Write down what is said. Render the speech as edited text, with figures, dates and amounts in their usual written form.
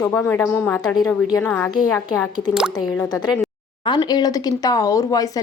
Shobha madam ಮಾತಾಡಿರೋ ವಿಡಿಯೋನ ಹಾಗೆ ಯಾಕೆ ಹಾಕಿದ್ದೀನಿ ಅಂತ ಹೇಳೋದಾದರೆ, ನಾನು ಹೇಳೋದಕ್ಕಿಂತ ಅವ್ರ ವಾಯ್ಸಲ್ಲಿ.